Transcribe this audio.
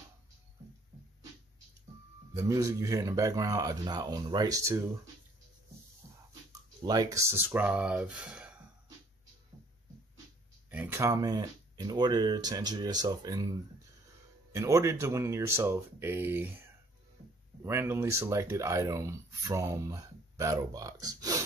The music you hear in the background, I do not own the rights to. Like, subscribe, and comment in order to enter yourself in order to win yourself a randomly selected item from BattlBox.